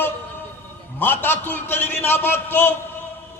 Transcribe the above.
মাথা তুলতে যদি না পারত।